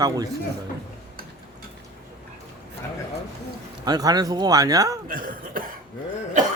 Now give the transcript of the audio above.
하고 있습니다. 아니, 가내 소금 아니야? 네.